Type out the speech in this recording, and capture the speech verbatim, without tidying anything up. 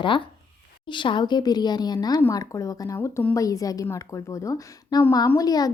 ಈ ಶಾವಿಗೆ ಬಿರಿಯಾನಿಯನ್ನು ಮಾಡ್ಕೊಳ್ಳುವಾಗ ನಾವು ತುಂಬ ಈಸಿಯಾಗಿ ಮಾಡ್ಕೊಳ್ಬೋದು. ನಾವು ಮಾಮೂಲಿಯಾಗಿ.